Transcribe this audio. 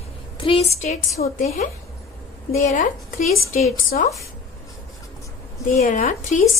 Three states होते हैं। There are three